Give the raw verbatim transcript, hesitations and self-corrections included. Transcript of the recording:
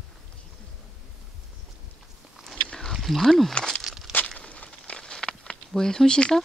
뭐하노? 뭐해, 손 씻어?